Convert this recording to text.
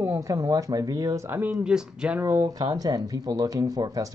Won't come and watch my videos. I mean just general content, people looking for custom.